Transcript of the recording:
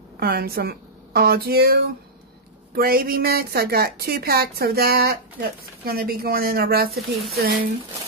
Some au jus gravy mix. I got 2 packs of that. That's going to be going in a recipe soon.